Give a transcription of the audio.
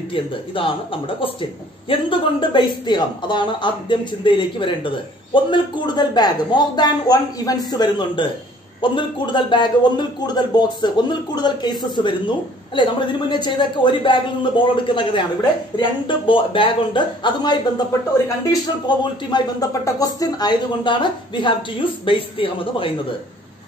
എന്ത്? ഇതാണ് നമ്മുടെ ക്വസ്റ്റ്യൻ. എന്തുകൊണ്ട് ബേസ് തിയറം? അതാണ് ആദ്യം ചിന്തയിലേക്ക് വരേണ്ടത്. ഒന്നിൽ കൂടുതൽ bag, more than one events വരുന്നുണ്ട്. ഒന്നിൽ കൂടുതൽ ബാഗ്, ഒന്നിൽ കൂടുതൽ ബോക്സ്, ഒന്നിൽ കൂടുതൽ കേസസ് വരുന്നു, അല്ലെ? നമ്മൾ ഇതിനു മുന്നേ ചെയ്തൊക്കെ ഒരു ബാഗിൽ നിന്ന് ബോൾ എടുക്കുന്ന കഥയാണ്. ഇവിടെ രണ്ട് ബാഗ് ഉണ്ട്. അതുമായി ബന്ധപ്പെട്ട ഒരു കണ്ടീഷണൽ പ്രോബബിലിറ്റിയുമായി ബന്ധപ്പെട്ട ക്വസ്റ്റ്യൻ ആയതുകൊണ്ടാണ് we have to use Bayes theorem എന്ന് പറയുന്നത്.